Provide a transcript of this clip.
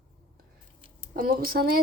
Ama bu sana.